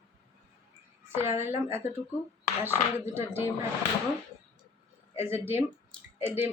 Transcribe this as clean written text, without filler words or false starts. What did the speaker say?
চিড়া নিলাম এতটুকু, এর সঙ্গে দুটো ডিম অ্যাড করবো। এই যে ডিম, এই ডিম।